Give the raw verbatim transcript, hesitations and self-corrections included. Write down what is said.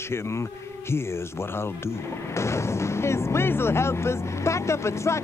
Him, here's what I'll do. His weasel helpers packed up a truck.